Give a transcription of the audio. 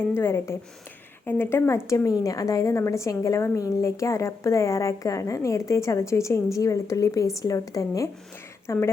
വെന്ത് വരട്ടെ. എന്നിട്ട് മറ്റ് മീൻ, അതായത് നമ്മുടെ ചെങ്കലവ മീനിലേക്ക് അരപ്പ് തയ്യാറാക്കുകയാണ്. നേരത്തെ ചതച്ച് വെച്ച ഇഞ്ചി വെളുത്തുള്ളി പേസ്റ്റിലോട്ട് തന്നെ നമ്മുടെ